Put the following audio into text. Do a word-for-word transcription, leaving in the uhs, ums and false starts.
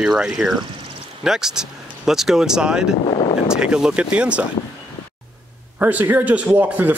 Right here. Next, let's go inside and take a look at the inside. All right, so here I just walked through the